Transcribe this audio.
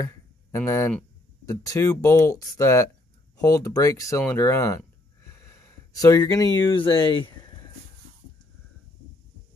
And then the two bolts that hold the brake cylinder on. So you're going to use a